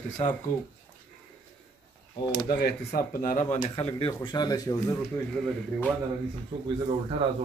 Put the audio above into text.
احتساب کوو او دغه احتساب په ناره باندې خلک ډېر خوشحاله شي او زه ورته وایي چې زه به د ګریوانه رانیسم، څوک وایي زه به الټه راځم.